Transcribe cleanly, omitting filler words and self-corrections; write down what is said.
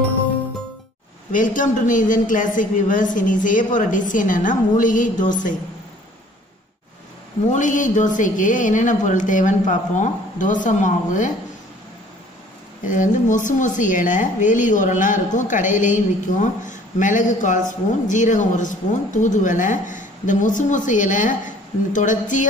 Welcome to Neethan classic viewers. இன்னைக்கு செய்ய போகிற டிஷ் என்னென்னா மூலிகை தோசை. மூலிகை தோசைக்கு என்னென்ன பொருள் தேவைன்னு பார்ப்போம். தோசை மாவு, இது வந்து மொசு மொசு இலை, வேலி ஓரெல்லாம் இருக்கும், கடையிலையும் விற்கும். மிளகு 1/4 ஸ்பூன், ஜீரகம் 1 ஸ்பூன், தூதுவளை. இந்த மொசு மொசு இலை தொடர்ச்சியாக.